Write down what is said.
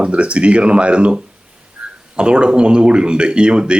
സ്ഥിരീകരണമായിരുന്നു. അതോടൊപ്പം ഒന്നുകൂടിയുണ്ട്. ഈ